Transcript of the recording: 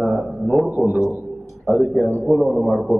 ನೋಡಿಕೊಂಡು ಅದಕ್ಕೆ ಅನುಕೂಲವನ್ನು ಮಾಡಿಕೊಟ್ಟು.